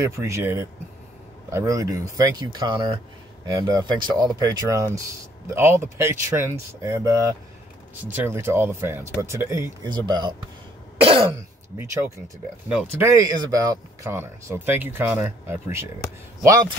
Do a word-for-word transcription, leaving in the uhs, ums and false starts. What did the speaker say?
Appreciate it. I really do. Thank you, Connor. And uh, thanks to all the patrons, all the patrons, and uh, sincerely to all the fans. But today is about me choking to death. No, today is about Connor. So thank you, Connor. I appreciate it. Wild.